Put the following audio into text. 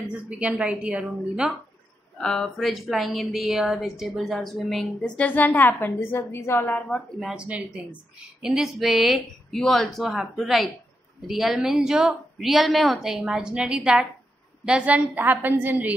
We can write here only, no? Fridge flying in the air, vegetables are swimming. This doesn't happen. These all are what? Imaginary things. In this way, you also have to write. Real means जो real में होता है, imaginary that doesn't happens in real.